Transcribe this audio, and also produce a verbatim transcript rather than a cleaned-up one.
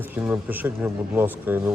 Напишіть мені, будь ласка, і не.